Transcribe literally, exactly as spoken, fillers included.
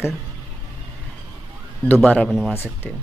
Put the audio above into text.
दोबारा बनवा सकते हो।